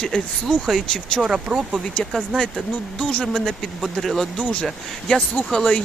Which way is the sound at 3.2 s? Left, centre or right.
Centre.